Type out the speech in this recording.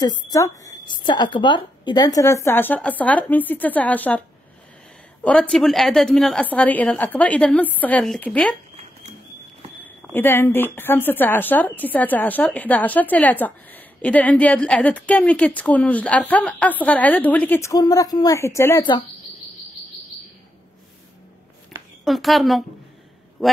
6، 6 أكبر، إذا 13 أصغر من 16. أرتب الأعداد من الأصغر إلى الأكبر، إذا من الصغير للكبير. إذا عندي 15، 19، 11، 3. إذا عندي هاد الأعداد كاملين كيتكونوا من جوج الأرقام، أصغر عدد هو اللي كيتكون من رقم واحد 3. ونقارنوا.